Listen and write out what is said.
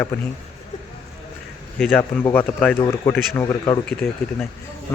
आपण हे जे आपण बघू आता प्राईज वगैरे, कोटेशन वगैरे काढू, किती आहे किती नाही.